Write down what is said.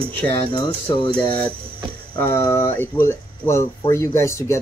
Channel so that it will, well, for you guys to get